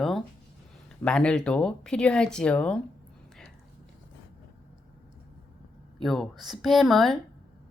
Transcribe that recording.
마늘도 필요하지요. 요 스팸을.